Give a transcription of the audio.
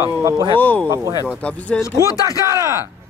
Papo reto, papo reto. Tá avisando. Escuta, cara!